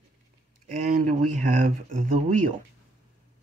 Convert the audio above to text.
And we have the wheel.